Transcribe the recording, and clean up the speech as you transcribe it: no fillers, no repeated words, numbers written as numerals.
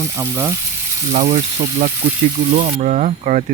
আমরা লাউয়ের ছোবলা কুচিগুলো আমরা কড়াইতে।